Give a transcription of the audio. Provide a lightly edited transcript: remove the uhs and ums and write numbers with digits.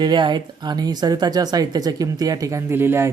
आहेत आणि सरिताच्या साहित्याच्या किमती या ठिकाणी दिलेल्या आहेत.